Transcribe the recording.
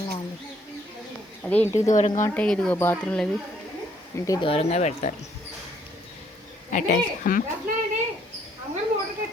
ఉంది. అదే ఇంటికి దూరంగా ఉంటాయి. ఇదిగో బాత్రూమ్లు అవి ఇంటికి దూరంగా పెడతారు. అటాచ్. అమ్మ.